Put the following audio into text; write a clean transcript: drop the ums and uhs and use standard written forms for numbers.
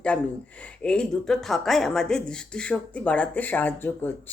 Vitamin, এই দুটো থাকায় আমাদের দৃষ্টিশক্তি বাড়াতে সাহায্য করছে।